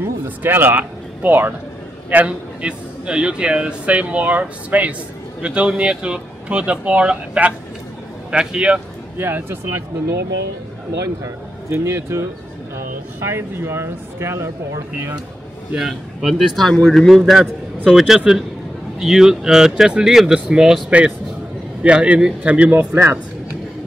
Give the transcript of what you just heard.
Remove the scaler board, and you can save more space. You don't need to put the board back here. Yeah, just like the normal monitor, you need to hide your scaler board here. Yeah, but this time we remove that, so we just leave the small space. Yeah, it can be more flat.